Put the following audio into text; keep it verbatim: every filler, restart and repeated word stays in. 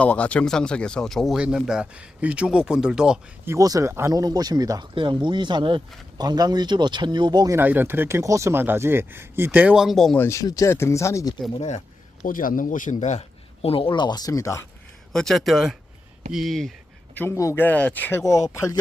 와가 정상석에서 조우했는데 이 중국 분들도 이곳을 안 오는 곳입니다. 그냥 무이산을 관광 위주로 천유봉이나 이런 트레킹 코스만 가지 이 대왕봉은 실제 등산이기 때문에 오지 않는 곳인데 오늘 올라왔습니다. 어쨌든 이 중국의 최고 팔.